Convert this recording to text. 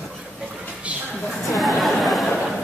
Hipócrates.